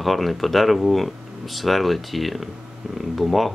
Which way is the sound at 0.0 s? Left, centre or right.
Centre.